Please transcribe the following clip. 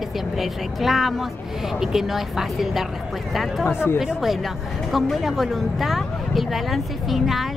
Siempre hay reclamos y que no es fácil dar respuesta a todo, pero bueno, con buena voluntad el balance final.